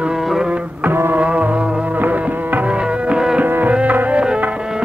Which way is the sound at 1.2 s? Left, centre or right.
Right.